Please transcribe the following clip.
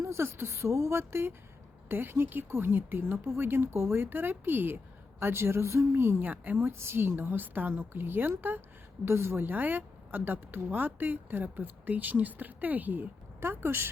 Застосовувати техніки когнітивно-поведінкової терапії, адже розуміння емоційного стану клієнта дозволяє адаптувати терапевтичні стратегії. Також